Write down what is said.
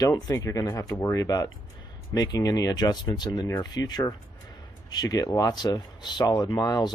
Don't think you're going to have to worry about making any adjustments in the near future. Should get lots of solid miles.